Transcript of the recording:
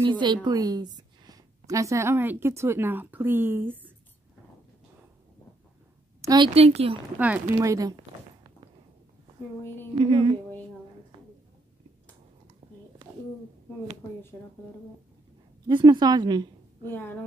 Me say please. I said, all right, get to it now, please. All right, thank you. All right, I'm waiting. You're waiting? Mm-hmm. You'll be waiting a long time. All right. Ooh, want me to pull your shirt up a little bit? Just massage me. Yeah, I don't.